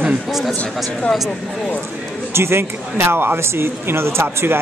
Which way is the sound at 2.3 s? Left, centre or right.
Right.